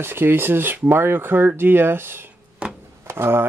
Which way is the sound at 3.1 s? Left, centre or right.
Right.